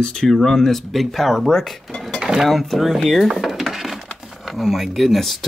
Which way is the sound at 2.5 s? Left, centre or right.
Centre.